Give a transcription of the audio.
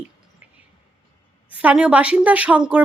স্থানীয় বাসিন্দা শঙ্কর।